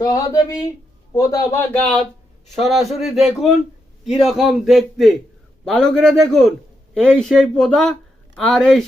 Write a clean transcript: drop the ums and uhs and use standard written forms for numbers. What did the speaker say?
সহদেবী পোদা বা গাছ সরাসরি দেখুন কিরকম দেখতে, ভালো করে দেখুন। এই সেই পোদা আর এই।